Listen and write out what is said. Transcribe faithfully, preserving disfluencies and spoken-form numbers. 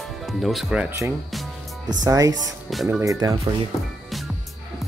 No scratching. The size, let me lay it down for you.